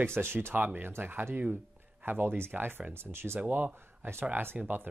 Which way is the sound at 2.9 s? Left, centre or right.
Right.